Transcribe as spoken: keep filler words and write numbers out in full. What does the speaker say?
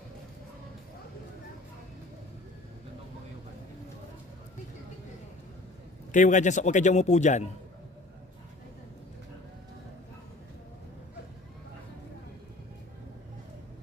Kaya huwag ka dyan, huwag ka dyan umupo dyan.